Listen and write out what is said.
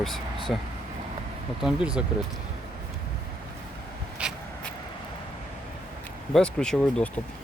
Все. Автомобіль закритий. Безключовий доступ.